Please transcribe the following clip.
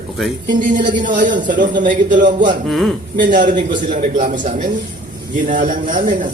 Hindi nila ginawa yon sa loob ng mahigit 2 buwan. May narinig ba silang reklamo sa amin? Ginalang namin ang